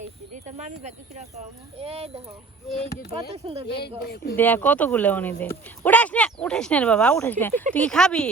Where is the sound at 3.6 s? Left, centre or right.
Left.